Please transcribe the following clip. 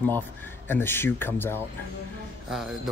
Off and the chute comes out. The